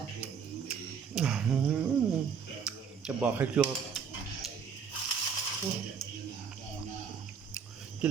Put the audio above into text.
จะบอกให้ชัวร์ กิน